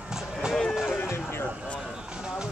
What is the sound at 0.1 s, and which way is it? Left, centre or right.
Run, centre.